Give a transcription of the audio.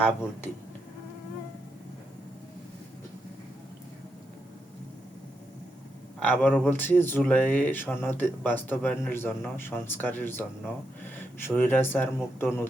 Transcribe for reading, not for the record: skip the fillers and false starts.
শাহাবুদ্দিন। আবারও বলছি, জুলাই সনদ বাস্তবায়নের জন্য, সংস্কারের জন্য স্বৈরাচার মুক্ত।